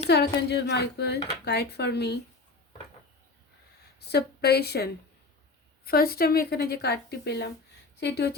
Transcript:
Archangel Michael, guide for me. Separation. First আমি এখানে যে কার্ডটি পেলাম সেটি হচ্ছে